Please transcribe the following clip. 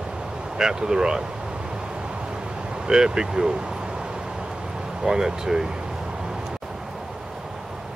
Out to the right. There, big hill. Find that T.